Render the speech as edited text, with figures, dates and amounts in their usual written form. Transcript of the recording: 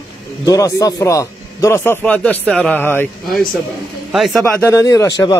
ذرة صفراء، ذرة صفراء قديش سعرها هاي؟ هاي 7. هاي 7 دنانير يا شباب.